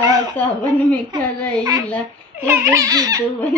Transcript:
सावन में करैला, एगो जिद।